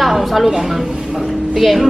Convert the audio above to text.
Salo ka na. Sige.